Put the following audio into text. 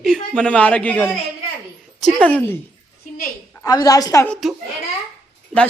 మనం ఆరోగ్యంగా చిన్నది ఉంది. చిన్నవి. అవి రాసి తాగొద్దు. ఏడా?